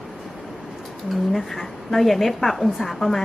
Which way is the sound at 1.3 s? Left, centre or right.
Centre.